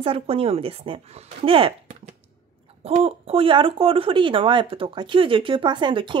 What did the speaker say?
ザルコニウムですね。で、こういうアルコールフリーのワイプとか99% 金。